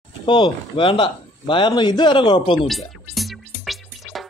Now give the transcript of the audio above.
ഓ വേണ്ട, വയറിന് ഇതുവരെ കുഴപ്പമൊന്നുമില്ല.